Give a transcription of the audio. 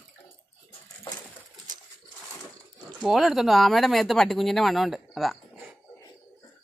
Ball എടുത്തോണ്ട് ആമയുടെ മേത്ത് പട്ടിക്കുഞ്ഞിന്റെ മണമുണ്ട്, അതാ.